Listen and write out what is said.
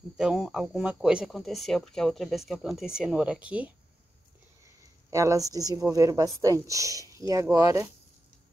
Então, alguma coisa aconteceu, porque a outra vez que eu plantei cenoura aqui, elas desenvolveram bastante. E agora,